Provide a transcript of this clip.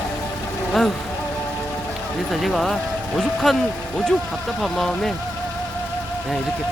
아유, 그래서 제가 오죽 답답한 마음에 이렇게.